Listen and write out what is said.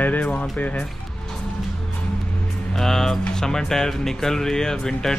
टायरें वहाँ पे है, समर टायर निकल रही है, विंटर।